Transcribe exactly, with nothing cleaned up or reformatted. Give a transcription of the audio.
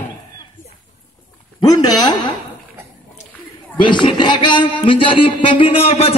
Bunda, bersediakah menjadi pembina upacara?